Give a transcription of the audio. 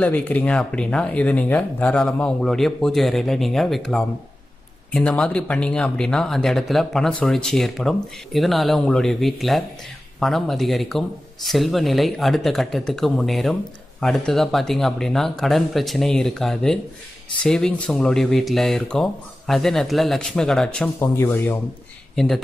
வைக்கிறீங்க அப்படின்னா இதை நீங்கள் தாராளமாக உங்களுடைய பூஜை அறையில் நீங்கள் வைக்கலாம். இந்த மாதிரி பண்ணீங்க அப்படின்னா அந்த இடத்துல பண சுழற்சி ஏற்படும். இதனால் உங்களுடைய வீட்டில் பணம் அதிகரிக்கும், செல்வ நிலை அடுத்த கட்டத்துக்கு முன்னேறும். அடுத்ததாக பார்த்தீங்க அப்படின்னா கடன் பிரச்சனை இருக்காது, சேவிங்ஸ் உங்களுடைய வீட்டில் இருக்கும். அதே நேரத்தில் லக்ஷ்மி கடாட்சம் பொங்கி வழியும். இந்த